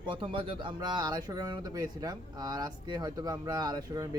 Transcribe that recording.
প্রথমবার আমরা 250 গ্রামের মতো পেয়েছিলাম, আর আজকে হয়তো আমরা 250 গ্রামের।